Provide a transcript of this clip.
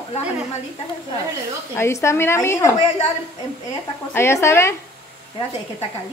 Las animalitas esas. Ahí está, mira, mijo. Ahí le voy a dar en esta cosita. Ahí está, ve. Espérate, es que está caliente.